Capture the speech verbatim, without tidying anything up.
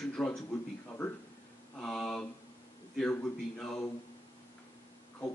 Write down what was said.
Drugs would be covered. Um, there would be no